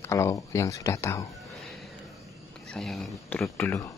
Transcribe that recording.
Kalau yang sudah tahu. Saya tutup dulu.